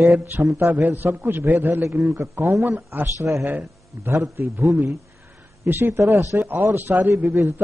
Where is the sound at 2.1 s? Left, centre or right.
Right.